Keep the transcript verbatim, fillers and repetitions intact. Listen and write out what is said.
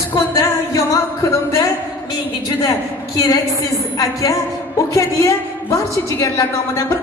Kunda, yomon kunimda menga juda keraksiz aka, uka deya barcha jigarlar nomidan bir.